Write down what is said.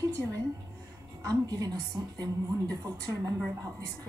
You doing? I'm giving us something wonderful to remember about this.